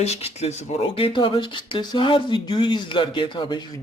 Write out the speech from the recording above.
5 kitlesi var. O GTA 5 kitlesi her videoyu izler, GTA 5.